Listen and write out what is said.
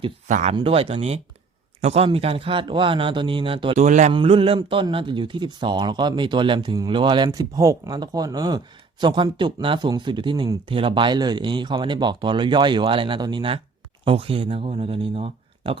6.3 ด้วยตัวนี้ แล้วก็มีการคาดว่านะตัวนี้นะตัวแรมรุ่นเริ่มต้นนะจะอยู่ที่ 12 แล้วก็มีตัวแรมถึงเรียกว่าแรม 16 นะทุกคนเออส่วนความจุนะสูงสุดอยู่ที่1เทราไบต์เลยอันนี้เขาไม่ได้บอกตัวย่อยหรือว่าอะไรนะตัวนี้นะ โอเคนะทุกคนนะตัวนี้เนาะแล้ว